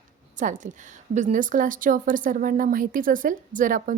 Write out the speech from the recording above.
चालतील. बिझनेस क्लासची ऑफर सर्वांना माहितीच असेल. जर आपण